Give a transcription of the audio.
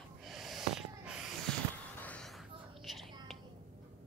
What should I do?